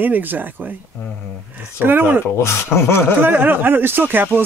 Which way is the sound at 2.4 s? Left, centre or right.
Left.